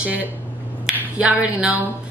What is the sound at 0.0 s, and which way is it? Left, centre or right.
A woman's voice, centre.